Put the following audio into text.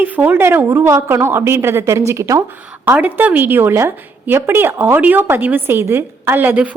ஃபோல்டரை உருவாக்கணும் அப்படின்றத தெரிஞ்சுக்கிட்டோம். அடுத்த வீடியோவில் எப்படி ஆடியோ பதிவு செய்து அல்லது